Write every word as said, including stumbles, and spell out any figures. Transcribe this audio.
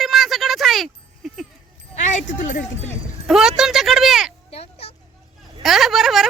माणसाकडेच आहे. आहे तू तुला धडकी. हो, तुमच्याकडे बी आहे. अ, बरं बरं.